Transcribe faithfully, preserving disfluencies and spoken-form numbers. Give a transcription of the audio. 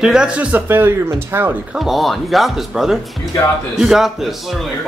Dude, that's just a failure mentality. Come on, you got this, brother. You got this. You got this.